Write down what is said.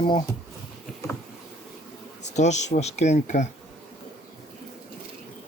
Теж важкенька.